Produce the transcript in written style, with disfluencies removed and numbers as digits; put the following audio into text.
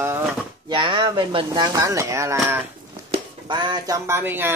Giá bên mình đang bán lẻ là 330.000.